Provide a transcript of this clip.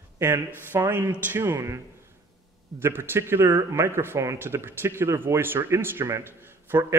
And fine-tune the particular microphone to the particular voice or instrument for